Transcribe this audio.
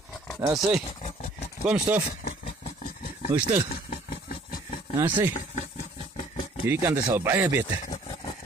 Daar sê. Kom Stof. Hoe stil. Daar sê. Hierdie kant is al baie beter.